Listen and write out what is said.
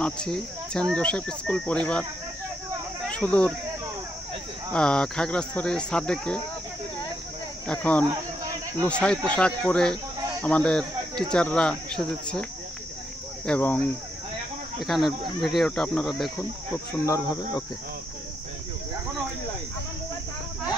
আছি Saint Joseph school পরিবার, সুদূর খাগড়াছড়ির সাদেকে। এখন লুসাই পোশাক পরে আমাদের টিচাররা সেজেছে এবং এখানে ভিডিওটা আপনারা দেখুন খুব সুন্দরভাবে। ওকে।